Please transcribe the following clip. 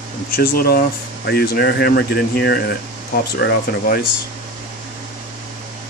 And chisel it off. I use an air hammer, get in here, and it pops it right off in a vise.